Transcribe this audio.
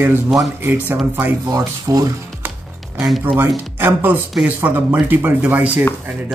Here is 1875 watts 4 and provide ample space for the multiple devices, and it